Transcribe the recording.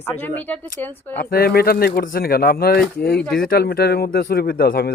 আপনি মিটারটা চেঞ্জ করেন। আপনি মিটার নিয়ে করতেছেন কেন? আপনার এই ডিজিটাল মিটারের মধ্যে চুরি বিদ্যা আছে আমি।